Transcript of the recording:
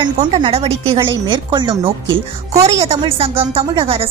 கொண்ட நடவடிக்கைகளை மேற்கொள்ளும் நோக்கில் கொரிய தமிழ் சங்கம் தமிழக அரசு.